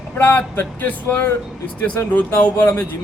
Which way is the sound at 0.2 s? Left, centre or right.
Left.